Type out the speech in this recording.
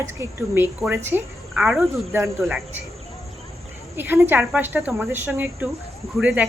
আজকে একটু মেঘ করেছে, আরও দুর্দান্ত লাগছে। এখানে চারপাশটা তোমাদের সঙ্গে একটু ঘুরে।